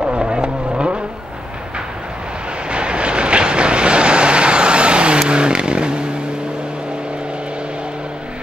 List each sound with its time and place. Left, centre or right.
0.0 s vehicle: right
2.7 s vehicle: right
5.3 s a sound: right